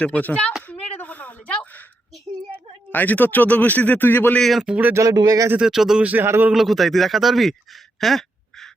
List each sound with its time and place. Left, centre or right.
0.0 s speech: left
0.7 s a sound: left
2.9 s speech: left
4.4 s speech: centre
4.6 s speech: centre
5.1 s speech: right
5.5 s speech: centre
6.0 s speech: right
6.2 s speech: right
6.5 s speech: centre
8.0 s a sound: centre